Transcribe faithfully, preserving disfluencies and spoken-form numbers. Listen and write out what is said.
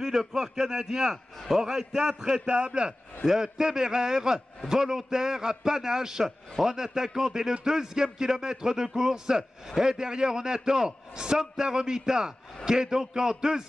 Le coureur canadien aura été intraitable, téméraire, volontaire, à panache, en attaquant dès le deuxième kilomètre de course. Et derrière, on attend Santa Romita, qui est donc en deuxième.